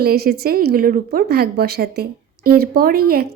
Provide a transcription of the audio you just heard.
এসেছে এগুলোর উপর ভাগ বসাতে। এরপর এই এক।